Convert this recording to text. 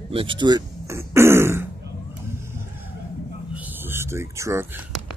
Next to it, the steak truck.